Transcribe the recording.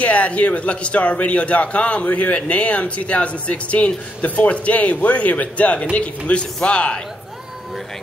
Cat here with LuckyStarRadio.com. We're here at NAMM 2016, the fourth day. We're here with Doug and Nikki from Lucidfly. We're